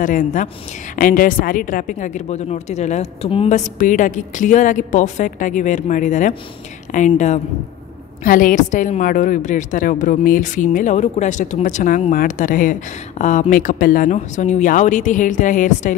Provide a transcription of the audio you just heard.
ಅಂತ. And sari draping ಆಗಿರ್ಬೋದು, ನೋಡ್ತಿದ್ರಲ್ಲ, ತುಂಬ ಸ್ಪೀಡಾಗಿ, ಕ್ಲಿಯರಾಗಿ, ಪರ್ಫೆಕ್ಟಾಗಿ ವೇರ್ ಮಾಡಿದ್ದಾರೆ. ಆ್ಯಂಡ್ ಅಲ್ಲಿ ಹೇರ್ ಸ್ಟೈಲ್ ಮಾಡೋರು ಇಬ್ಬರು ಇರ್ತಾರೆ, ಒಬ್ಬರು ಮೇಲ್, ಫೀಮೇಲ್. ಅವರು ಕೂಡ ಅಷ್ಟೇ ತುಂಬ ಚೆನ್ನಾಗಿ ಮಾಡ್ತಾರೆ ಮೇಕಪ್ ಎಲ್ಲನೂ. ಸೊ ನೀವು ಯಾವ ರೀತಿ ಹೇಳ್ತೀರಾ ಹೇರ್ ಸ್ಟೈಲ್.